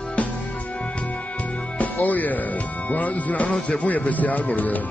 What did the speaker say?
Oye, bueno, es una noche muy especial porque